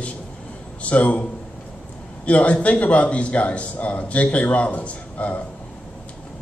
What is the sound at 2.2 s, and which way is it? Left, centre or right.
A man's voice, left.